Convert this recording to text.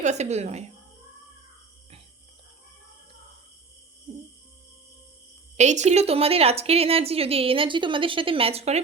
Possible নয়। এই ছিল তোমাদের আজকের এনার্জি। যদি এই এনার্জি তোমাদের সাথে ম্যাচ করে,